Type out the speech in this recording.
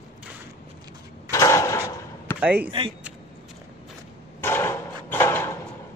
8.